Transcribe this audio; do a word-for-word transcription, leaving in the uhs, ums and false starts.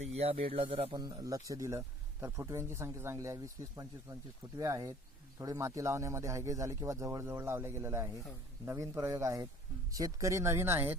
या बेडला जर आपण लक्ष दिलं तर फुटव्यांची संख्या चांगली आहे. वीस वीस पंचवीस पंचवीस फुटवे आहेत. थोडी माती लावण्यामध्ये हयगय झाली किंवा जवळजवळ लावले गेलेलं आहे. नवीन प्रयोग आहेत, शेतकरी नवीन आहेत.